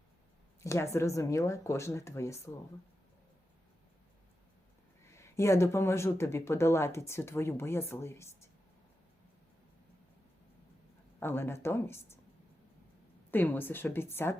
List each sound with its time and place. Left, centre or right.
0.6 s speech: centre
5.0 s speech: centre
11.2 s speech: centre
13.3 s speech: centre